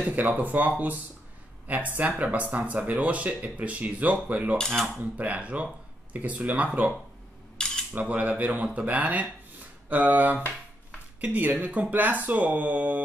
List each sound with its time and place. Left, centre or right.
0.0 s speech: right
2.0 s speech: right
4.6 s speech: centre
5.1 s speech: right
7.5 s cutlery: centre
7.9 s speech: right